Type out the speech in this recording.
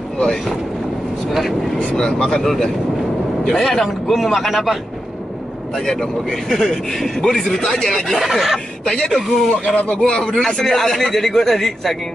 Woi. Bismillah. Bismillah, makan dulu dah. Tanya dong, gue mau makan apa? Tanya dong, oke. Gue disuruh tanya lagi. Tanya dong gue mau makan apa, gue gak peduli. Asli, asli. Jadi gue tadi saking